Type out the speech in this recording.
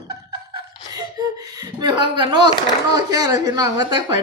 มีความกับโน่สนโน่แค่เลยพี่น้องว่าแต่ข่อย